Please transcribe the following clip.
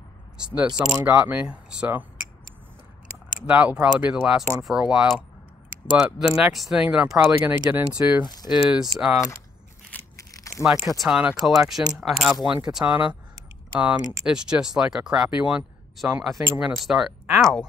that someone got me. So that will probably be the last one for a while. But the next thing that I'm probably going to get into is my katana collection. I have one katana. It's just like a crappy one. So I think I'm going to start, ow!